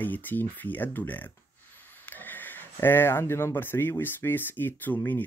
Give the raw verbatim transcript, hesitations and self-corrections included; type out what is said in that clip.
ميتين في الدولاب. آه عندي number three، we space eat too many.